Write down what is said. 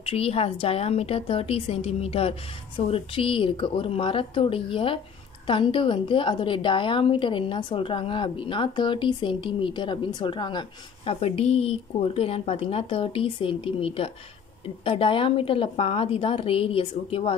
Tree has diameter 30 centimeter. So ஒரு tree இருக்குது, ஒரு மரத்துடைய தண்டு வந்து அதோடைய டயாமீட்டர் என்ன சொல்கிறாங்க அப்படின்னா 30 சென்டிமீட்டர் அப்படின்னு சொல்கிறாங்க. அப்போ D equal to என்னென்னு பார்த்தீங்கன்னா 30 சென்டிமீட்டர். டயாமீட்டரில் பாதி தான் ரேடியஸ், ஓகேவா?